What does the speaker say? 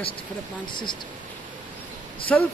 For the plant system. Sulfur.